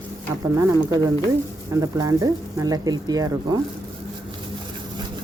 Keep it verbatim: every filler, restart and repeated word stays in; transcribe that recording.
அப்போ தான் நமக்கு அது வந்து அந்த பிளான்ட்டு நல்லா ஹெல்த்தியாக இருக்கும்.